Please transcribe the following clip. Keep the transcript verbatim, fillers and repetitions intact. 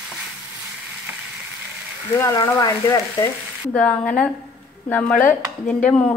ഇത് നല്ലോണം വഴണ്ടി വരട്ടെ. ഇത് അങ്ങനെ നമ്മൾ ഇതിന്റെ.